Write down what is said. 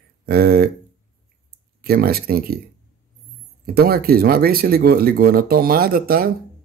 O que mais que tem aqui? Então aqui, uma vez você ligou na tomada, tá?